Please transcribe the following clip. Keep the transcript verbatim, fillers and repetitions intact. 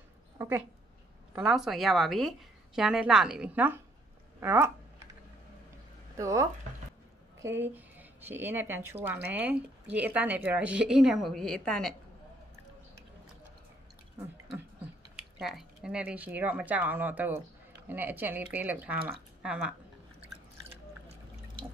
Okay ဒီလောက်ဆိုရင်ရပါပြီ။ရမ်းလဲလှနေပြီနော်။အဲ့တော့သူ Okay ရေအေးနဲ့ပြန်ချိုးရမယ်။ရေအသန့်နဲ့ပြောတာရေအေးနဲ့မဟုတ်ရေအသန့်နဲ့။ဟွန်းဟွန်းကဲနည်းနည်းလေးရေတော့မကြောက်အောင်တော့သူ့နည်းနည်းအကျင့်လေးပေးလုပ်ထားမှာအဲ့မှ။